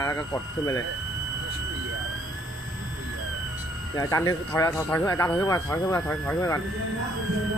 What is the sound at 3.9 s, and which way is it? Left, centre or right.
Speech, centre.